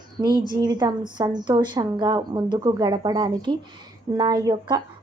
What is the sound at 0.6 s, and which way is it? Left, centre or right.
A woman's voice, centre.